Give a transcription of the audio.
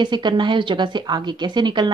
कैसे करना है, उस जगह से आगे कैसे निकलना।